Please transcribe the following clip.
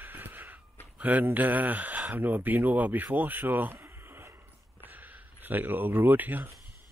And I've never been over before, so it's like a little road here.